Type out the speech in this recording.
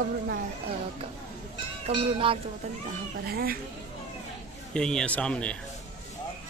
कमरूनाग तो पता नहीं कहाँ पर है। यही है सामने।